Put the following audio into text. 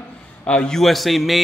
USA made.